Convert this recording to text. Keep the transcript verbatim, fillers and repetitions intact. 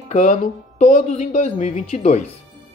Cano, todos em dois mil e vinte e dois.